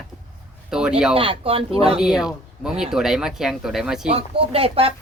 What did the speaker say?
ตัวเดียว ก่อน ตัวเดียว บ่มีตัวใดมาแข่งตัวใดมาชิง ออกปุ๊บได้ปั๊บ